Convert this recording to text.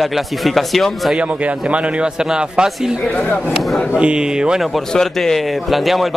La clasificación, sabíamos que de antemano no iba a ser nada fácil y bueno, por suerte planteamos el